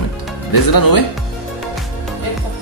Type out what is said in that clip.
Desde la nube.